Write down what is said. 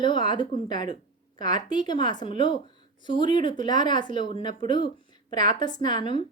ఆదుకుంటాడు. కార్తీక మాసములో సూర్యుడు తులారాశిలో ఉన్నప్పుడు ప్రాతస్నానం.